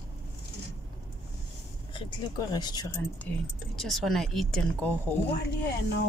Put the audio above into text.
Re tlile ko restauranteng. I just wanna eat and go home. Bua le yena.